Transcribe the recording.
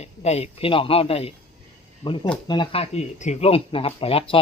ได้พี่น้องเฮาได้ บริโภคในราคาที่ถูกลงนะครับประหยัดซอย